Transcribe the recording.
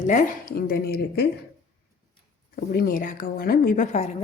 இந்த நேருக்கு இப்படி நேராக்க வேணும். இப்போ பாருங்கள்.